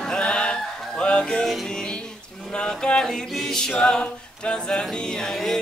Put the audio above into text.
Na wageni mnakaribishwa Tanzania.